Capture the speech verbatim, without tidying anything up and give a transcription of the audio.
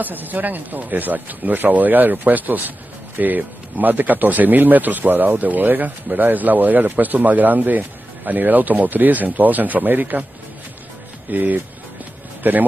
Asesoran en todo. Exacto. Nuestra bodega de repuestos, eh, más de catorce mil metros cuadrados de bodega, ¿verdad? Es la bodega de repuestos más grande a nivel automotriz en todo Centroamérica. Eh, tenemos